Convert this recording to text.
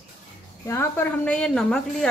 यहाँ पर हमने ये नमक लिया।